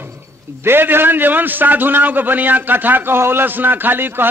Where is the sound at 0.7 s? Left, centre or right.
Right.